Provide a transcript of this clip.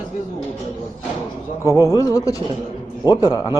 Кого ви викличете? Опера? А на